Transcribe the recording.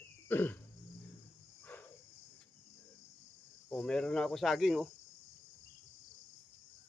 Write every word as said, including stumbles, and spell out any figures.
Oh, meron na ako saging, oh.